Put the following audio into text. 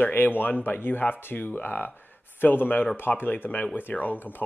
They're A1, but you have to fill them out or populate them out with your own components.